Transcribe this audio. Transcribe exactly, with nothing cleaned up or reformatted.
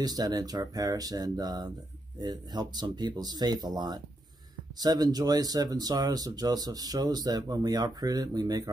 That into our parish, and uh, it helped some people's faith a lot. Seven Joys, Seven Sorrows of Joseph shows that when we are prudent, we make our